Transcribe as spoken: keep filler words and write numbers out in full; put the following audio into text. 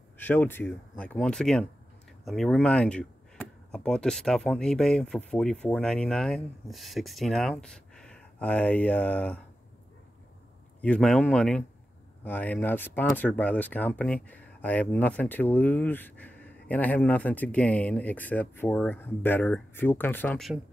Show to you. Like, once again, let me remind you, I bought this stuff on eBay for forty-four ninety-nine, sixteen ounce. I uh, use my own money. I am not sponsored by this company. I have nothing to lose, and I have nothing to gain except for better fuel consumption.